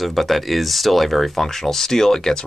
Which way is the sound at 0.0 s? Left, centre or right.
Centre.